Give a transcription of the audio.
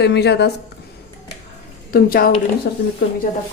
कमी जादा तुमच्या आवडीनुसार तुम्ही कमी जादा.